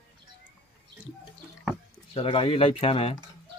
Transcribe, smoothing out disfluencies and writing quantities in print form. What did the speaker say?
ရှာလကာရည်လိုက်ဖြန်းမယ်။